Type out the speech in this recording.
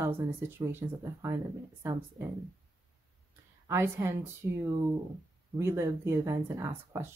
In the situations that they find themselves in. I tend to relive the events and ask questions.